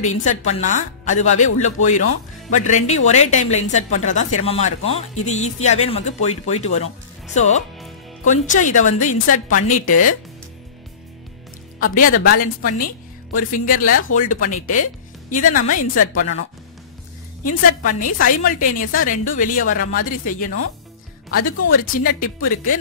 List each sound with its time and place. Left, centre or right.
0.2 s a woman's voice: centre
11.8 s a woman's voice: left
16.0 s a woman's voice: left
17.8 s a woman's voice: left